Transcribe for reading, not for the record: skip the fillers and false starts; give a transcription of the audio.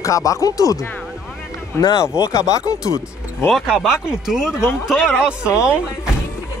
Acabar com tudo. Não, não aumenta muito. Não, vou acabar com tudo. Vou acabar com tudo, vamos torar o som.